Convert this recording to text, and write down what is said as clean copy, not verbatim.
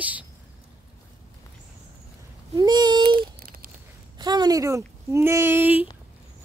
Nee. Gaan we niet doen. Nee.